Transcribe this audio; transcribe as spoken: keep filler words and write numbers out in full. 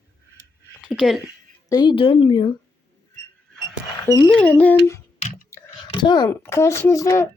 Tekerleği dönmüyor. Dön. Tamam. Karşınızda.